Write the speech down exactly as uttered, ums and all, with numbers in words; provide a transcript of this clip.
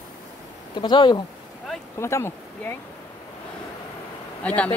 ¿Qué pasó, viejo? ¿Cómo estamos? Bien. Ahí está.